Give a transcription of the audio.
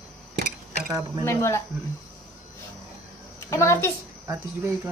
Kakak pemain bola. Emang artis? Artis juga iklan.